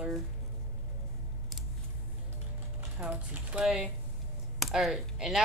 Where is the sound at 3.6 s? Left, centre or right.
Centre.